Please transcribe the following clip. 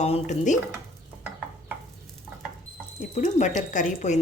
బాగుంటుంది. ఇప్పుడు బటర్ కరిగిపోయింది.